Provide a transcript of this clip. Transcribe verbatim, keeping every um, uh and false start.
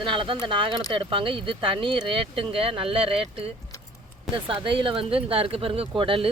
அதனால தான் இந்த நாகணத்தை எடுப்பாங்க. இது தனி ரேட்டுங்க, நல்ல ரேட்டு. இந்த சதையில் வந்து இந்த இருக்கு பாருங்க குடல்.